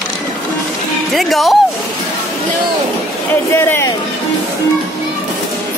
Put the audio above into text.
Did it go? No. It didn't.